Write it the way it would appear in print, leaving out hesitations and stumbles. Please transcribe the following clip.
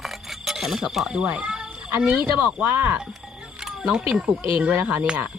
ใส่มะเขือเปราะด้วย อันนี้จะบอกว่า น้องปิ่นปลูกเองด้วยนะคะเนี่ย